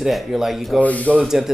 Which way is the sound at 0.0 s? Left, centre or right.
Centre.